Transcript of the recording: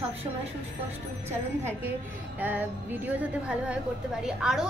সবসময় সুস্পষ্ট উচ্চারণ থাকে, ভিডিও যাতে ভালোভাবে করতে পারি। আরও।